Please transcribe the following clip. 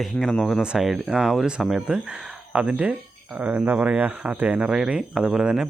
ഇങ്ങനെ നോക്കുന്ന സൈഡ് ആ ഒരു സമയത്ത് അതിന്റെ എന്താ പറയുക, ആ തേനറയുടെയും അതുപോലെ തന്നെ.